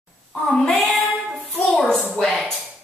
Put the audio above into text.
Oh man, the floor's wet.